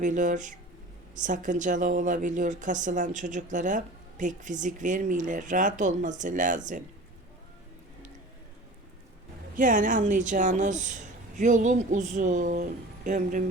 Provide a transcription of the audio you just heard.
Sakıncalı olabilir. Kasılan çocuklara pek fizik vermiyorlar. Rahat olması lazım. Yani anlayacağınız yolum uzun, ömrüm.